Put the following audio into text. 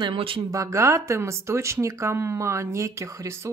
Очень богатым источником неких ресурсов.